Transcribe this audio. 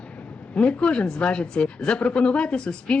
Не кожен зважиться запропонувати суспільству.